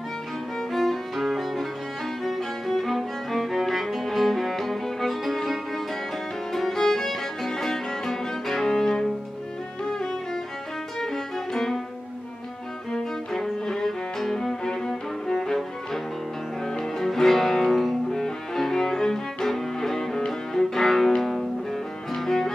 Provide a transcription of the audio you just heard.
(no speech)